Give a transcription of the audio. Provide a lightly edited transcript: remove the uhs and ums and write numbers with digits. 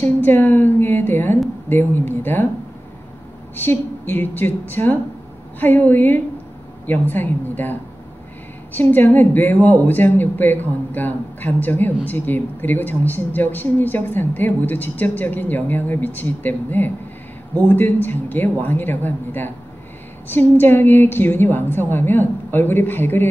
심장에 대한 내용입니다. 11주차 화요일 영상입니다. 심장은 뇌와 오장육부의 건강, 감정의 움직임, 그리고 정신적, 심리적 상태에 모두 직접적인 영향을 미치기 때문에 모든 장기의 왕이라고 합니다. 심장의 기운이 왕성하면 얼굴이 발그레.